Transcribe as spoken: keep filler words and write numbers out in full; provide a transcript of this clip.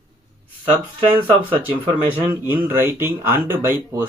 Substance of such information in writing and by post.